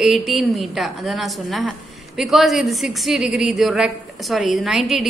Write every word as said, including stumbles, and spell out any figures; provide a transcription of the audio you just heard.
Eighteen metre. அதான் நான் சொன்னேன். Because இது சிக்ஸ்டி டிகிரி, இது ரெக்ட், சாரி, இது நைன்டி.